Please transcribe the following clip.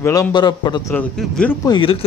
விளம்பரப்படுத்துறதுக்கு விருப்பம் இருக்கிற.